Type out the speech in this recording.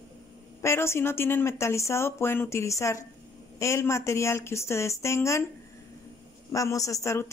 Pero si no tienen metalizado pueden utilizar el material que ustedes tengan. Vamos a estar